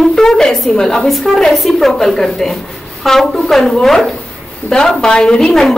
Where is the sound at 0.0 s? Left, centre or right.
Centre.